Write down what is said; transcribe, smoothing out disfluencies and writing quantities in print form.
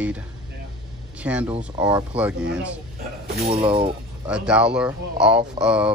Candles or plugins. You will load $1 off of.